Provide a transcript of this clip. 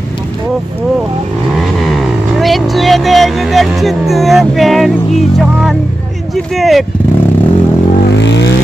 ओहो, ये देख, ये देख, चिद्दू है बहन की जान, जी देख।